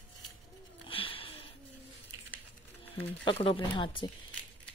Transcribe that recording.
पकड़ो अपने हाथ से।